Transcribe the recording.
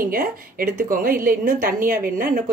நீங்கள் எடுத்துக்கோங்க. இல்லை இன்னும் தண்ணியாக வேணும்னா இன்னும்